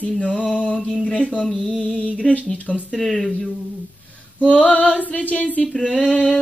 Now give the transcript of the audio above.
Mnogim grehom i grešničkom strvlju, osvećen si.